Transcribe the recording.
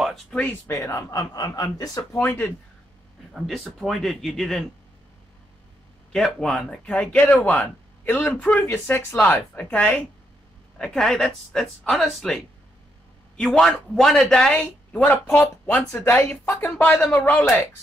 Watch, please, man. I'm disappointed. I'm disappointed you didn't get one. Okay, get her one. It'll improve your sex life. Okay, okay. That's honestly. You want one a day? You want a pop once a day? You fucking buy them a Rolex.